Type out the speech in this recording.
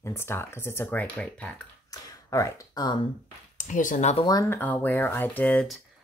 in stock because it's a great, great pack. All right, here's another one where I did